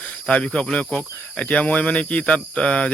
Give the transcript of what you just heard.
তাৰ বিষয়ে আপোনালোকে কওক। এতিয়া মই মানে কি তাত।